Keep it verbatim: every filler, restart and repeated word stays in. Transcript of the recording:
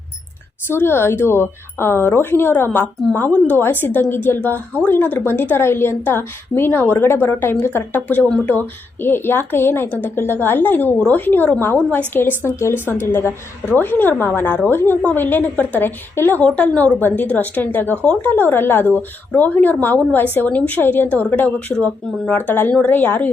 ಸೂರ್ಯ ಇದು ರೋಹಿಣಿಯವರ ಮಾವಂದು ವಾಯ್ಸ್ ಇದ್ದಂಗೆ ಇದೆಯಲ್ವಾ, ಅವ್ರು ಏನಾದರೂ ಬಂದಿದ್ದಾರಾ ಇಲ್ಲಿ ಅಂತ ಮೀನಾ ಹೊರಗಡೆ ಬರೋ ಟೈಮ್ಗೆ ಕರೆಕ್ಟಾಗಿ ಪೂಜೆ ಬಂದ್ಬಿಟ್ಟು ಏ ಯಾಕೆ ಏನಾಯಿತು ಅಂತ ಕೇಳಿದಾಗ, ಅಲ್ಲ ಇದು ರೋಹಿಣಿಯವರು ಮಾವನ ವಾಯ್ಸ್ ಕೇಳಿಸ್ದಂಗೆ ಕೇಳಿಸ್ತು ಅಂತ ಹೇಳಿದಾಗ, ರೋಹಿಣಿಯವ್ರ ಮಾವನ, ರೋಹಿಣಿಯವ್ರ ಮಾವ ಇಲ್ಲೇನಕ್ಕೆ ಬರ್ತಾರೆ, ಇಲ್ಲ ಹೋಟೆಲ್ನವ್ರು ಬಂದಿದ್ರು ಅಷ್ಟೇ ಅಂದಾಗ, ಹೋಟೆಲ್ ಅವರಲ್ಲ ಅದು ರೋಹಿಣಿಯವ್ರ ಮಾವನ ವಾಯ್ಸೆ, ಒಂದು ನಿಮಿಷ ಇರಿ ಅಂತ ಹೊರಗಡೆ ಹೋಗೋಕೆ ಶುರು ನೋಡ್ತಾಳೆ. ಅಲ್ಲಿ ನೋಡ್ರೆ ಯಾರೂ.